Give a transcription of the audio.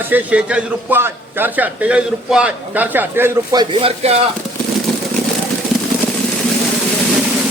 446 रुपये, 448 रुपये, 448 रुपये भीमार्का.